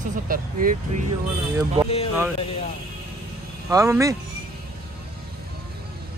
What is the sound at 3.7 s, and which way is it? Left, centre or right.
Speech, centre.